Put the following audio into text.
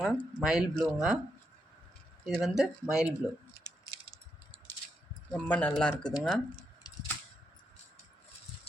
மயில் ப்ளூங்க. இது வந்து மயில் ப்ளூ, ரொம்ப நல்லா இருக்குதுங்க.